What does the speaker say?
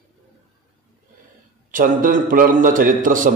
ചന്ദ്രൻ പുലർന്ന ചരിത്ര.